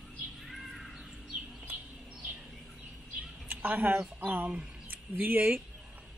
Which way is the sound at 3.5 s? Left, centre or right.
Right.